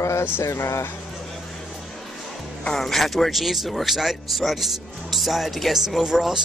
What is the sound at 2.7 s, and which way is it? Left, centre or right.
Speech, centre.